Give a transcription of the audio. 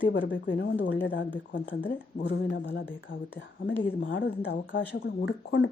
ಬರಬೇಕು, ಏನೋ ಒಂದು ಒಳ್ಳೆಯದಾಗಬೇಕು ಅಂತಂದರೆ ಗುರುವಿನ ಬಲ ಬೇಕಾಗುತ್ತೆ. ಆಮೇಲೆ ಇದು ಮಾಡೋದ್ರಿಂದ ಅವಕಾಶಗಳು ಹುಡುಕೊಂಡು.